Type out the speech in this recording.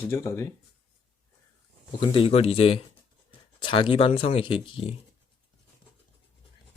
다들? 근데 이걸 이제 자기 반성의 계기.